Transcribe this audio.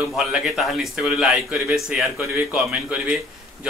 ଭଲ ଲାଗେ, ତାହେଲେ ନିଶ୍ଚୟ କରି ଲାଇକ୍ କରିବେ, ସେୟାର କରିବେ, କମେଣ୍ଟ କରିବେ।